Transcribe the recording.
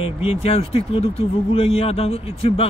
Więc ja już tych produktów w ogóle nie jadam. Czym bardziej.